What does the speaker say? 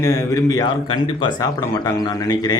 விரும்பி யாரும் கண்டிப்பாக சாப்பிட மாட்டாங்கன்னு நான் நினைக்கிறேன்.